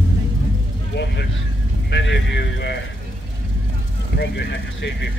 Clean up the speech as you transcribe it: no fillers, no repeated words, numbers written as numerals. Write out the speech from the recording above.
One that many of you probably haven't seen before.